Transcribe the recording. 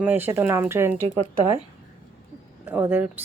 এসে তো নামটা এন্ট্রি করতে হয় ওদের।